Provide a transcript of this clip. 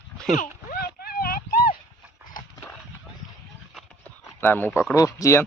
ના, હું પકડું જીયન.